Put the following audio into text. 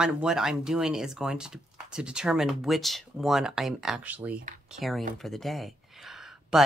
On what I'm doing is going to determine which one I'm actually carrying for the day. But